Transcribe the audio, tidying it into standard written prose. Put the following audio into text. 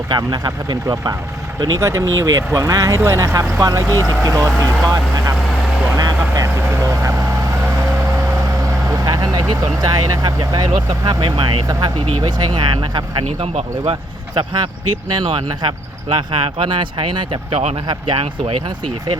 กรัมนะครับ ถ้าเป็นตัวเปล่า ตัวนี้ก็จะมีเวทถ่วงหน้าให้ด้วยนะครับ ก้อนละ 20 กิโล4ก้อนนะครับถ่วงหน้าก็ 80 กิโลครับ ลูกค้าท่านใดที่สนใจนะครับ อยากได้รถสภาพใหม่ๆ สภาพดีๆ ไว้ใช้งานนะครับคันนี้ต้องบอกเลยว่าสภาพกริบแน่นอนนะครับ ราคาก็น่าใช้น่าจับจองนะครับ ยางสวยทั้ง 4 เส้น